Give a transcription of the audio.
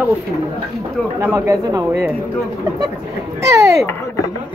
Kofilme na magasin na oye. Hey!